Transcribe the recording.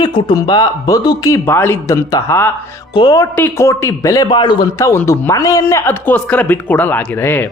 ಕುಟುಂಬ ಬದುಕಿ ಬಾಳಿದ್ದಂತಹ ಕೋಟಿ ಕೋಟಿ ಬೆಲೆ ಬಾಳುವಂತ ಒಂದು ಮನೆಯನ್ನೇ ಅದಕ್ಕೋಸ್ಕರ ಬಿಟ್ಕೊಡಲಾಗಿದೆ.